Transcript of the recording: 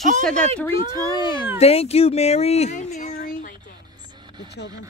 She said that 3 times. Thank you, Mary. Hi, Mary. The children.